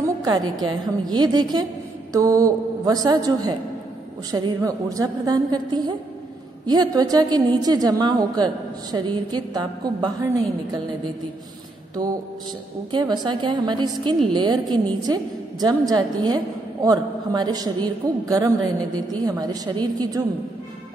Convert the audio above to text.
प्रमुख कार्य क्या है हम ये देखें तो वसा जो है वो शरीर में ऊर्जा प्रदान करती है। यह त्वचा के नीचे जमा होकर शरीर के ताप को बाहर नहीं निकलने देती। तो वो क्या है, वसा क्या है, हमारी स्किन लेयर के नीचे जम जाती है और हमारे शरीर को गर्म रहने देती है। हमारे शरीर की जो